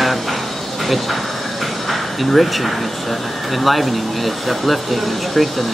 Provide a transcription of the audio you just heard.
It's enriching, it's enlivening, it's uplifting and strengthening.